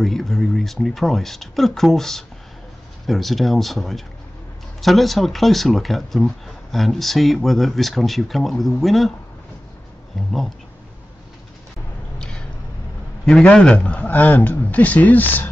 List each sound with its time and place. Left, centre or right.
0.0 s speech: centre
10.1 s speech: centre
12.2 s a sound: centre
13.2 s a man's voice: centre